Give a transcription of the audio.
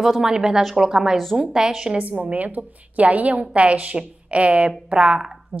Eu vou tomar a liberdade de colocar mais um teste nesse momento, que aí é um teste para